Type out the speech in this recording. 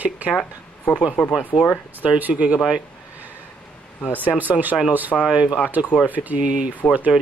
KitKat 4.4.4, it's 32 gigabyte. Samsung Shinos 5 octa-core 5430